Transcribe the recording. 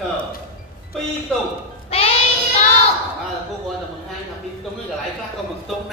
2ខ្ទង់ 2ខ្ទង់ បាទ គ្រូគាត់តែបង្ហាញថា2ខ្ទង់នេះ កន្លែងខ្លះក៏1ខ្ទង់។